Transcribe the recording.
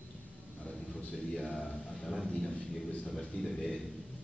Alla tifoseria atalantina affinché questa partita, che è